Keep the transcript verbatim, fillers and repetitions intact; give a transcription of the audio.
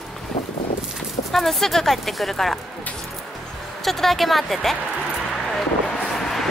多分すぐ帰ってくるから、ちょっとだけ待ってて。